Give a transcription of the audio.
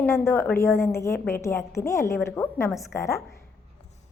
ಇನ್ನೊಂದು ವಿಡಿಯೋದೊಂದಿಗೆ ಭೇಟಿಯಾಗ್ತೀನಿ. ಅಲ್ಲಿವರೆಗೂ ನಮಸ್ಕಾರ.